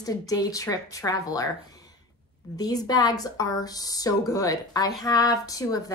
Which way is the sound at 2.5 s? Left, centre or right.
Centre.